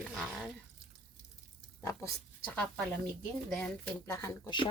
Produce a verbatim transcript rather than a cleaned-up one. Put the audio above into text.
Hour. Tapos, tsaka palamigin. Then, timplahan ko siya.